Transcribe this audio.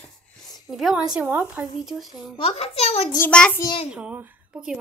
你不要玩先，我要拍 video 先。我要看下我几巴仙。好，不可以玩。